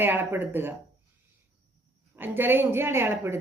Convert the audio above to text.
അടയാളപ്പെടുത്തുക. 5.5 ഇഞ്ച് അടയാളപ്പെടുത്തുക.